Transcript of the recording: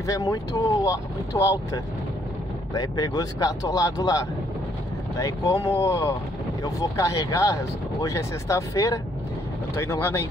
É muito, muito alta. Daí é perigoso ficar atolado lá. Daí como eu vou carregar, hoje é sexta-feira, eu tô indo lá na